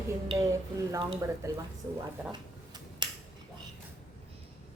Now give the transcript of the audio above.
ಹಿಂದೆ full long ಬರುತ್ತಲ್ವ, so ಆ ಥರ.